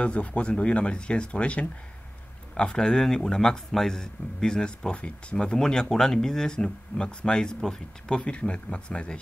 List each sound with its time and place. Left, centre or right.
0.0 s speech: left
8.2 s speech: left